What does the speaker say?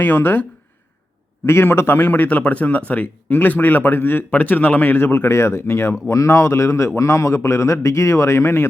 நீங்கள் வந்து டிகிரி மட்டும் தமிழ் மீடியத்தில் படிச்சிருந்தா, சாரி, இங்கிலீஷ் மீடியத்தில் படிச்சிருந்தாலுமே எலிஜிபிள் கிடையாது. நீங்கள் ஒன்றாவதுலேருந்து, ஒன்றாம் வகுப்புலேருந்து டிகிரி வரையுமே நீங்கள்.